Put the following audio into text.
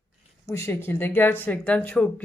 Bu şekilde gerçekten çok